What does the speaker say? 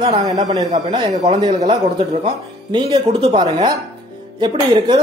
தான் நாங்கள் என்ன பண்ணியிருக்கோம் அப்படின்னா எங்கள் குழந்தைகளுக்கெல்லாம் கொடுத்துட்டு இருக்கோம். நீங்கள் கொடுத்து பாருங்க எப்படி இருக்கு.